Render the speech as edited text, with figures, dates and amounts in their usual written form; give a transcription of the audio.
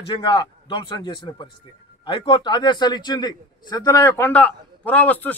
ధ్వంసం చేసిన పరిస్థితి. హైకోర్టు ఆదేశాలు ఇచ్చింది. సిద్ధులయ్య కొండ పురావస్తు.